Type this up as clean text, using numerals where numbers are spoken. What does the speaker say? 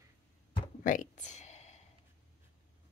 Right.